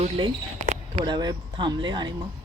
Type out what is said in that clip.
सोडले, थोडा वेळ थांबले आणि मग.